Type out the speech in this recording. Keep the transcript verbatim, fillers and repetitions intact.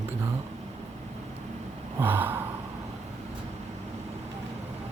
입니다. 와.